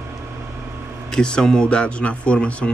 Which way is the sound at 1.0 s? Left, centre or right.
Centre.